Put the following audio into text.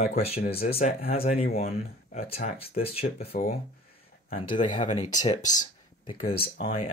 My question is, has anyone attacked this chip before? And do they have any tips? Because I